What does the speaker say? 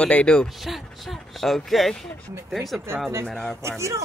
What they do. Shut, shut, shut. Okay. There's a problem at our apartment.